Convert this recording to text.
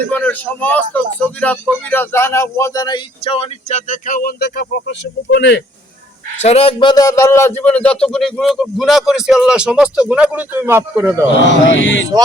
জীবনের সমস্ত সগীরা কবিরা জানা অজানা ইচ্ছা অনিচ্ছা দেখা অনদেখা প্রকাশ্য গোপনে শিরক বেদাত আল্লাহ জীবনে যতগুলি গুনাহ করেছি আল্লাহ সমস্ত গুনাহগুলি তুমি মাফ করে দাও।